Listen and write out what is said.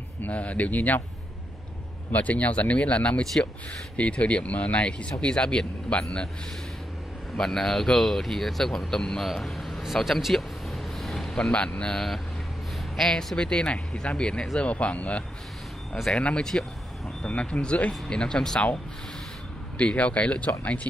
Đều như nhau và chênh nhau giá niêm yết là 50 triệu. Thì thời điểm này thì sau khi ra biển bản G thì rơi khoảng tầm 600 triệu. Còn bản E CVT này thì ra biển lại rơi vào khoảng rẻ hơn 50 triệu, khoảng tầm 550 đến 560, tùy theo cái lựa chọn anh chị.